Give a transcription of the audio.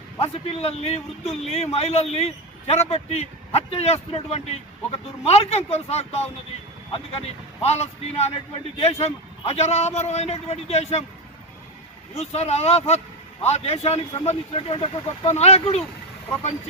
పసిపిల్లల్ని, వృద్ధుల్ని, మహిళల్ని చెరబట్టి హత్య చేస్తున్నటువంటి ఒక దుర్మార్గం కొనసాగుతా ఉన్నది. అందుకని పాలస్తీనా అనేటువంటి దేశం అజరామరమైనటువంటి దేశం. యూసర్ అరాఫత్ ఆ దేశానికి సంబంధించినటువంటి ఒక గొప్ప నాయకుడు ప్రపంచ.